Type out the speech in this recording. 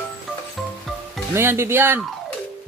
Ano yan, Bibian?